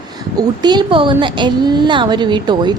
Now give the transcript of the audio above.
ഊട്ടിയിൽ പോകുന്ന എല്ലാവരും ഈ ടോയ്